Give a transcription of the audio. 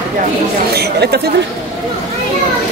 Ela está haciendo.